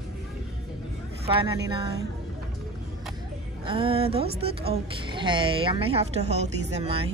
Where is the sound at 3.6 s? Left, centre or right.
Centre.